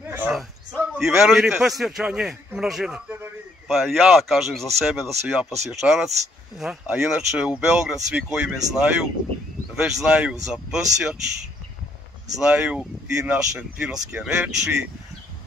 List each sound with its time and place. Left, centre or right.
0.7 s speech: centre
12.4 s speech: centre